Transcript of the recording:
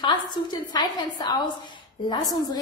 Hast, such dir ein Zeitfenster aus, lass uns reden.